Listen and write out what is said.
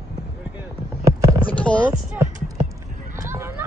Is it cold?